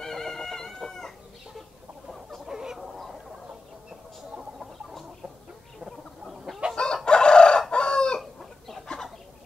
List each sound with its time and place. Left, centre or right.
0.0 s chicken: centre
2.0 s chicken: centre
2.8 s goose: centre
5.9 s chicken: centre
6.7 s chicken: centre
8.2 s chicken: centre